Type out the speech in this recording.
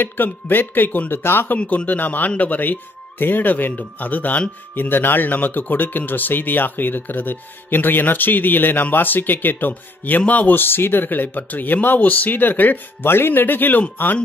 வேட்கை கொண்டு, தாகம் கொண்டு நாம் ஆண்டவரை தேட வேண்டும். அதுதான் இந்த நாள் நமக்கு கொடுக்கின்ற செய்தியாக இருக்கிறது. இன்றைய நற்செய்தியிலே நாம் வாசிக்க கேட்டோம் எம்மாவூஸ் சீடர்களை பற்றி. எம்மாவூஸ் சீடர்கள் வழிநெடுகிலும்